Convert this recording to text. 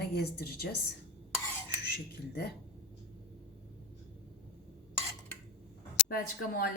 Gezdireceğiz. Şu şekilde. Belçika muhallebisi.